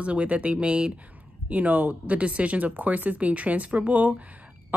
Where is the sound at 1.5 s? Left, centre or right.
Right.